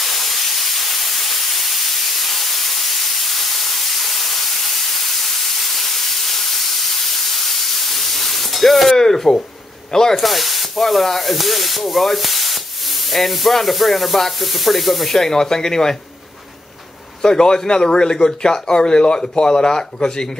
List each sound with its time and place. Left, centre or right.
0.0 s steam: centre
8.9 s speech: centre
10.1 s a sound: centre
15.1 s speech: centre
17.2 s speech: left